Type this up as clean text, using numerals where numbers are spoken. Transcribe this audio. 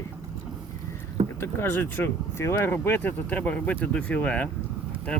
Як то кажуть, що філе робити, то треба робити до філе. Треба.